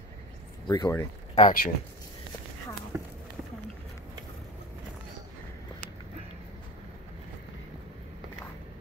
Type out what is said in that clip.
Recording. Action. How?